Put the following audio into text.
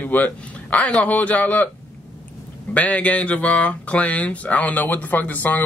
But I ain't gonna hold y'all up. Band Gang Javar claims. I don't know what the fuck this song